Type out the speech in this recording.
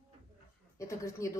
Это, говорит, не.